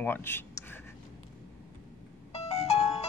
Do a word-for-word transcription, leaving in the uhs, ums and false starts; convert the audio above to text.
Watch.